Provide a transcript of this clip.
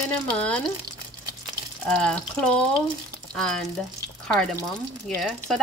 Cinnamon, clove, and cardamom. Yeah, so.